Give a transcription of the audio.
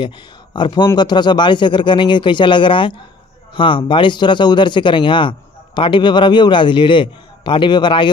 और फोम का थोड़ा सा बारिश अगर करेंगे कैसा लग रहा है। हाँ बारिश थोड़ा सा उधर से करेंगे। हाँ पार्टी पेपर अभी उड़ा दिलिए रे, पार्टी पेपर आगे।